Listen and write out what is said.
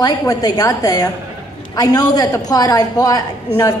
Like what they got there. I know that the pot I've bought and I've